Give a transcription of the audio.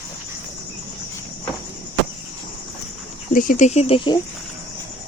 দেখি দেখি দেখি।